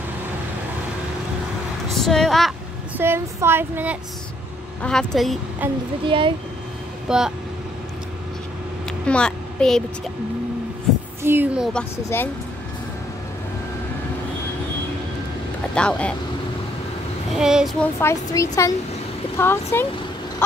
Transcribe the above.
So in 5 minutes I have to end the video, but I might be able to get a few more buses in. But I doubt it. Here's 15310 departing.